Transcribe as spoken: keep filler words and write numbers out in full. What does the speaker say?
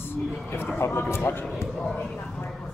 If the public is watching.